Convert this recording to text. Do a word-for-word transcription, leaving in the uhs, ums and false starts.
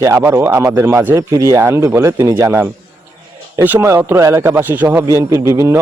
আবারও আমাদের মাঝে ফিরিয়ে আনবে বলে তিনি জানান। এ সময় অত্র এলাকাবাসী সহ বিএনপির বিভিন্ন।